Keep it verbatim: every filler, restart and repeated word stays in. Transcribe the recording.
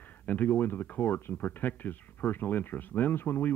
and to go into the courts and protect his personal interests. Then's when we